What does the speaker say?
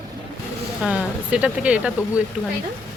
হ্যাঁ, সেটা থেকে এটা তবু একটুখানি।